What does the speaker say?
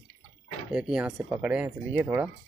एक ही हाथ से पकड़े हैं इसलिए थोड़ा।